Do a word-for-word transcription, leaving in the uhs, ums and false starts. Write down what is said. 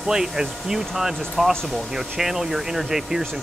Plate as few times as possible. You know, channel your inner Jay Pearson.